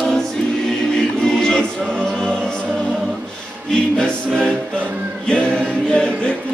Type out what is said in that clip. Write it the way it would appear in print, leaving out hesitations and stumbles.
I tužan sam i nesretan, jer je rekla.